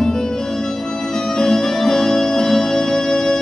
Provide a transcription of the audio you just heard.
(no speech)